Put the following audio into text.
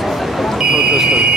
Достор.